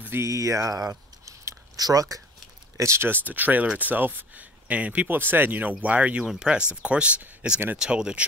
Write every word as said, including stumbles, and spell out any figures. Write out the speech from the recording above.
The uh, truck, it's just the trailer itself. And people have said, you know, why are you impressed? Of course it's gonna tow the